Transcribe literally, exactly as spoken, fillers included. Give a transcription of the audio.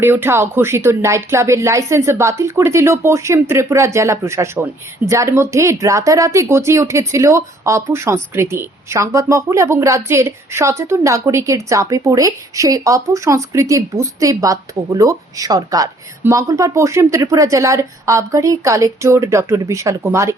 ওঠা অঘোষিত নাইট ক্লাবের লাইসেন্স বাতিল করে দিল পশ্চিম ত্রিপুরা জেলা প্রশাসন, যার মধ্যে রাতারাতি গজিয়ে উঠেছিল অপসংস্কৃতি। সংবাদমহল এবং রাজ্যের সচেতন নাগরিকের চাপে পড়ে সেই অপসংস্কৃতি বুঝতে বাধ্য হল সরকার। মঙ্গলবার পশ্চিম ত্রিপুরা জেলার আবগারি কালেক্টর ডক্টর বিশাল কুমার।